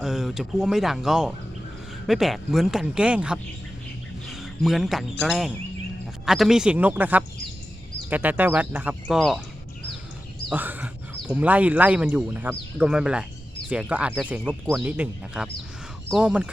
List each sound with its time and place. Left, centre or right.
0.0 s speech: centre
4.3 s a sound: centre
5.2 s speech: centre
10.5 s speech: centre